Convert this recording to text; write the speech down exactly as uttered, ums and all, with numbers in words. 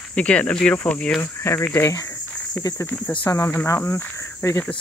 You get a beautiful view every day. You get the, the sun on the mountain, or you get the